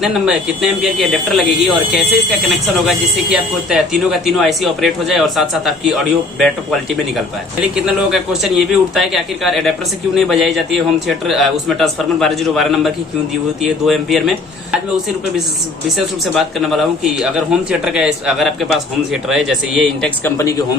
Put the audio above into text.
Number कितने ampere की adapter लगेगी और कैसे इसका कनेक्शन होगा जिससे कि आपको तीनों का तीनों आईसी ऑपरेट हो जाए और साथ साथ आपकी audio better quality में निकल पाए। चलिए, कितने लोगों का क्वेश्चन ये भी उठता है कि आखिरकार एडेप्टर से क्यों नहीं बजाई जाती है होम थिएटर, उसमें ट्रांसफार्मर 12012 नंबर की क्यों दी होती है 2 एम्पियर में। आज मैं उसी रूप में विशेष रूप से बात करने वाला हूँ कि अगर होम थिएटर का, अगर आपके पास होम थिएटर है, जैसे ये इंटेक्स कंपनी के होम